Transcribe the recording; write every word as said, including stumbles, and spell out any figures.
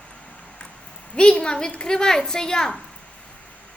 Відьма, відкривай, це я.